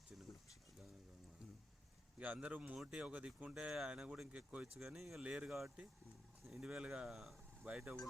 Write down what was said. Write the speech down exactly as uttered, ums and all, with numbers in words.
చిన్న గంగ గంగ. ఇక అందరూ మూటి ఒక దిక్కుంటే ఆయన కూడా ఇంకెక్కువ ఇచ్చు, కానీ ఇక లేరు కాబట్టి ఇండివిజువల్గా బయట ఊళ్ళో.